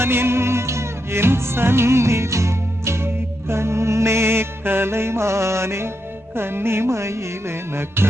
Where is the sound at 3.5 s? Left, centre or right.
Right.